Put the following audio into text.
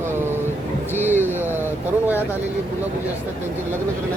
जी तरुण वयात आलेली मुलं मुली असतात, त्यांची लग्न करण्यात.